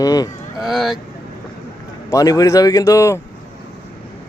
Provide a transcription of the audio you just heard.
পানি পড়ে যাবে কিন্তু।